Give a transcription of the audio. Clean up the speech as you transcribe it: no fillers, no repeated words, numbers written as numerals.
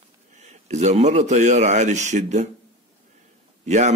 إذا مر تيار عالي الشدة يعمل.